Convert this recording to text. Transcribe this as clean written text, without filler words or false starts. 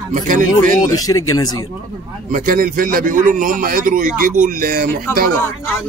مكان المول وهو الفيلا. بيشتري الجنازير. مكان الفيلا بيقولوا ان هم قدروا يجيبوا المحتوى.